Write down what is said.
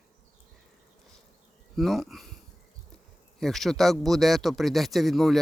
Ну, якщо так буде, то прийдеться відмовлятися.